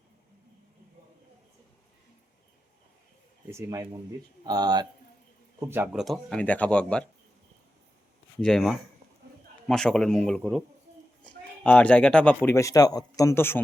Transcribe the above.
এই সেই মায়ের মন্দির, আর খুব জাগ্রত, আমি দেখাবো একবার। জয় মা, মা সকলের মঙ্গল করুক। আর জায়গাটা বা পরিবেশটা অত্যন্ত সুন্দর।